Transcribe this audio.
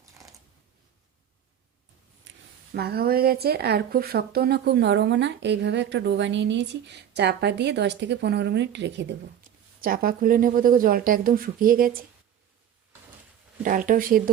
মাখা হয়ে গেছে, আর খুব শক্তও না খুব নরমও না, এইভাবে একটা ডো বানিয়ে নিয়েছি। চাপা দিয়ে 10 থেকে 15 মিনিট রেখে দেবো। চাপা খুলে নেবো, দেখো জলটা একদম শুকিয়ে গেছে, ডালটাও সেদ্ধ।